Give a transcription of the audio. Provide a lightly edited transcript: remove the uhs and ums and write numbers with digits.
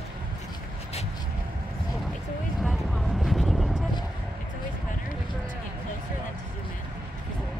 It's always better. It's always better to get closer than to zoom in.